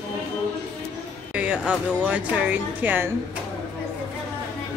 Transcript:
Here you have a watering can.